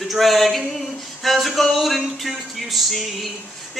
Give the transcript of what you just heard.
The dragon has a golden tooth, you see.